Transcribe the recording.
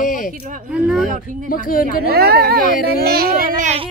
คิดว่าเราทิ้งใน เมื่อคืนก็นึกว่าแบบเท นั่นแหละนั่นแหละ